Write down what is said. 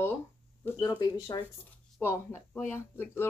With little baby sharks. Well, yeah, like little.